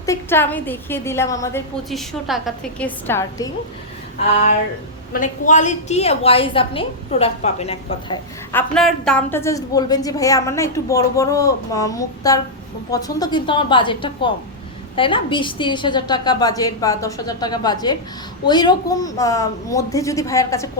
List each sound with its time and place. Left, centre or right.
0.0 s a woman's voice: centre
5.1 s a woman's voice: left
8.7 s a woman's voice: centre